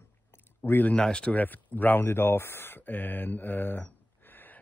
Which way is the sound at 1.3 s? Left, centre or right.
Left.